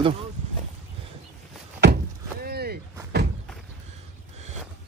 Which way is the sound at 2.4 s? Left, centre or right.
Right.